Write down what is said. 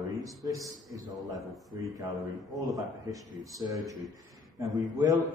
This is our level 3 gallery, all about the history of surgery. Now we will